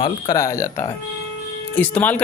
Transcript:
कराया जाता है। इस्तेमाल।